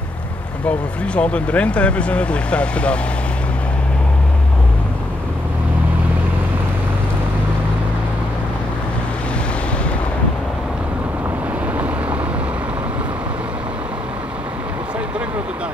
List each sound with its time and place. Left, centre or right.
0.7 s speech: centre
11.6 s vehicle: right